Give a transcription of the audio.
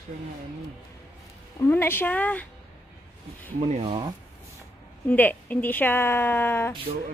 Amo na siya. Mo niya? Hindi siya.